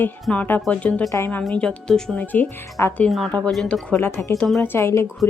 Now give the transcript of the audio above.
9টা পর্যন্ত টাইম, আমি যতদূর শুনেছি রাত্রি 9টা পর্যন্ত খোলা থাকে। তোমরা চাইলে ঘুরে।